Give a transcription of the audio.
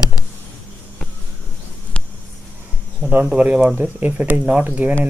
So don't worry about this. If it is not given in